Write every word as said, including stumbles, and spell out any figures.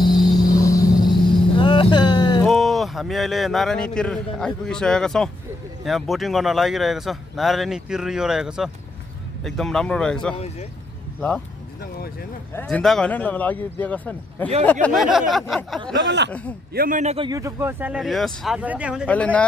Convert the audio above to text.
ओ हामी अहिले नारायणी तिर आइपुगिसकेका छौँ। यहाँ बोटिङ गर्न लागिरहेको छ। नारायणी तिर यो रहेको छ, एकदम राम्रो रहेको छ। ल झिन्दाको होइन नि, ल अघि दिएको छ नि। यो महिनाको युट्युबको स्यालेरी यस अहिले।